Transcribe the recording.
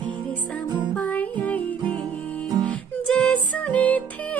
मेरै सामु पाएँ अहिले, जे सुनेथे।